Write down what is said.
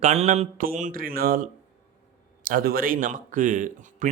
கண்ணன் தோன்றினால் அதுவரை நமக்கு.